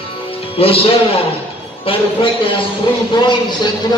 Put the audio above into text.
Yeshua, Perfecta, 3 points. And